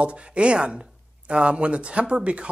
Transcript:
And when the temper